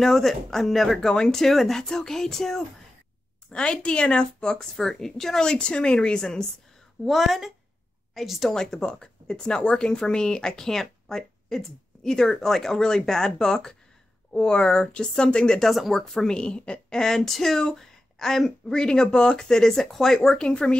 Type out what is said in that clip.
Know that I'm never going to, and that's okay too. I DNF books for generally two main reasons. One, I just don't like the book. It's not working for me. It's either like a really bad book or just something that doesn't work for me. And two, I'm reading a book that isn't quite working for me.